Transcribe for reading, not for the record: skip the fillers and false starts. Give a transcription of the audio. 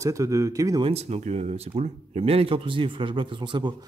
Set de Kevin Owens, donc c'est cool. J'aime bien les cartes aussi, les flashbacks, elles sont sympas.